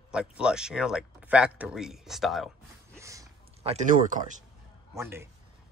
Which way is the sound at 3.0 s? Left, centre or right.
Centre.